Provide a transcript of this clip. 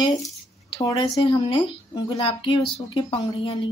थोड़े से हमने गुलाब की सूखी पंखुड़ियाँ ली।